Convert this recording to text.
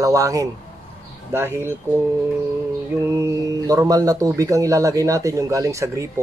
Kalawangin. Dahil kung yung normal na tubig ang ilalagay natin, yung galing sa gripo,